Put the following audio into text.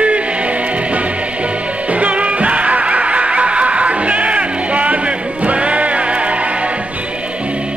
The lightning, lightning flash.